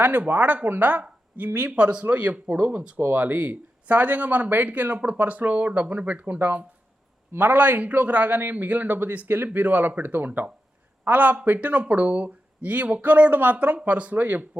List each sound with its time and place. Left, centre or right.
0.0 s speech: right